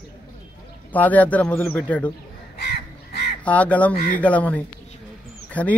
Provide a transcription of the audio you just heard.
పాదయాత్ర మొదలుపెట్టాడు. ఆ గళం ఈ గళమని.